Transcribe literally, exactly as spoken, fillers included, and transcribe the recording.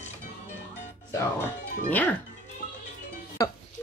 So, yeah.